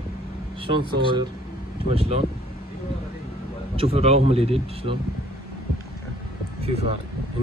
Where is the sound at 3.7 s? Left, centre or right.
Right.